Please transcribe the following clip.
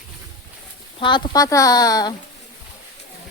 పాత పాత.